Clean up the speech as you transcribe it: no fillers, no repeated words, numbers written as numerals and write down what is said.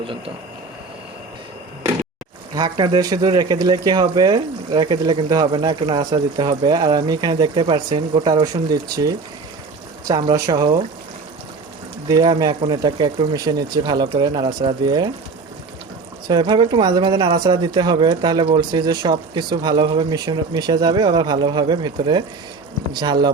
পর্যন্ত। ঢাকনা দিয়ে শুধু রেখে দিলে কি হবে? রেখে দিলে কিন্তু হবে না, একটু নাড়াচাড়া দিতে হবে। আর আমি এখানে দেখতে পাচ্ছেন গোটা রসুন দিচ্ছি চামড়া সহ দিয়ে। আমি এখন এটাকে একটু মিশিয়ে নিচ্ছি ভালো করে নাড়াচাড়া দিয়ে। সো এভাবে একটু মাঝে মাঝে নাড়াচাড়া দিতে হবে, তাহলে বলছি যে সব কিছু ভালোভাবে মিশে মিশে যাবে, আবার ভালোভাবে ভেতরে ঝাল।